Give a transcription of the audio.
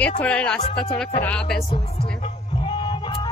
थोड़ा रास्ता थोड़ा खराब है, सो इसलिए।